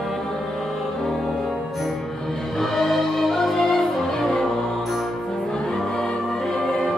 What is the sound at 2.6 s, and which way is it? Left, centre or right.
Music, centre.